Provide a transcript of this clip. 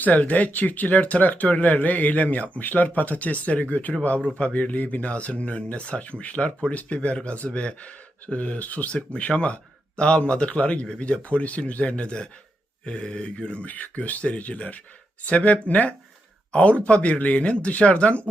Brüksel'de çiftçiler traktörlerle eylem yapmışlar. Patatesleri götürüp Avrupa Birliği binasının önüne saçmışlar. Polis biber gazı ve su sıkmış ama dağılmadıkları gibi bir de polisin üzerine de yürümüş göstericiler. Sebep ne? Avrupa Birliği'nin dışarıdan